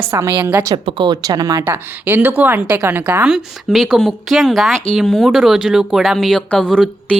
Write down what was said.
సమయంగా చెప్పుకోవచ్చు అనమాట. ఎందుకు అంటే కనుక మీకు ముఖ్యంగా ఈ 3 రోజులు కూడా మీ యొక్క వృత్తి,